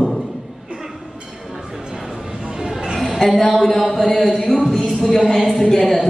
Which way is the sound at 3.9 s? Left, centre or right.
Centre.